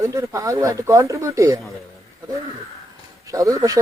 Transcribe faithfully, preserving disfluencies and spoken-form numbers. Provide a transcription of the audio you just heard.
അതിന്റെ ഒരു ഭാഗമായിട്ട് കോൺട്രിബ്യൂട്ട് ചെയ്യാം, അതേ ഉള്ളൂ. പക്ഷെ അത് പക്ഷേ.